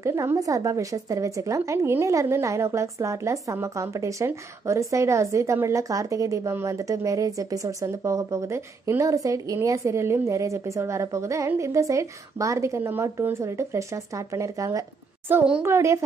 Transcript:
நம்ம சார்பாக wishes தெரிவிச்சுக்கலாம். And இன்னையிலேருந்து 9 o'clock ஸ்லாட்டில் செம்ம காம்படிஷன். ஒரு சைடு ஜீ தமிழில் கார்த்திகை தீபம் வந்துட்டு மேரேஜ் எபிசோட்ஸ் வந்து போக போகுது. இன்னொரு சைடு இனியா சீரியல்லையும் மேரேஜ் எபிசோட் வரப்போகுது. அண்ட் இந்த சைடு பாரதி கண்ணம்மா 2ன்னு சொல்லிட்டு ஃப்ரெஷ்ஷாக ஸ்டார்ட் பண்ணியிருக்காங்க. ஸோ உங்களுடைய